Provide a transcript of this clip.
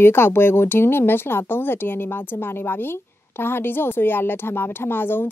ရွေးကောက်ပွဲကို ဒီကနေ့ မတ်လ31ရက်နေ့မှာ ကျင်းပနေပါပြီ။ ဒါဟာ ဒီချုပ်အစိုးရလက်ထက်မှာ ပထမဆုံး